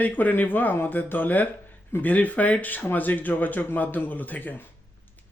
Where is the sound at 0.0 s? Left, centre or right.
Left.